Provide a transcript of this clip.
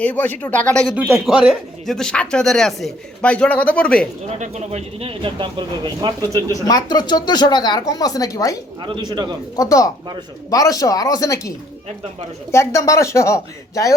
এই বয়সে একটু টাকাটাকি দুইটাই করে, যেহেতু 7,000-এ আছে। ভাই, জোড়া কত পড়বে? জোড়াটা কোনো ভাই যদি না, এটার দাম পড়বে ভাই মাত্র 1400 টাকা। মাত্র 1400 টাকা। আর কম আছে নাকি ভাই? আরো 200 টাকা কম। কত? 1200। 1200। আরো আছে নাকি? একদম 1200। একদম 1200। যাই।